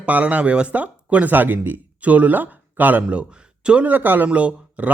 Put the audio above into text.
పాలనా వ్యవస్థ కొనసాగింది చోళుల కాలంలో. చోళుల కాలంలో.